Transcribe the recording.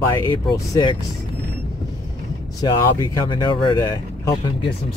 by April 6th. So I'll be coming over to help him get some